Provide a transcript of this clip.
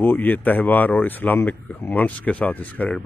वो ये त्यौहार और इस्लामिक मंथ्स के साथ इसका रेट।